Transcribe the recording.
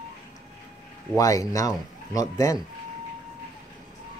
Why now, not then?